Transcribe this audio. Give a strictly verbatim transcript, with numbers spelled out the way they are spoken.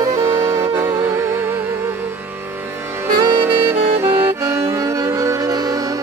(no speech)